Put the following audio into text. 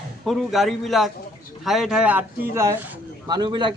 সৰু গাড়ীবিলাক ঠায়ে ঠায়ে আটকি যায় মানুহবিলাক।